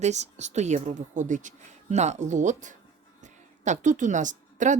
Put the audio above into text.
Десь 100 євро виходить на лот. Так, тут у нас.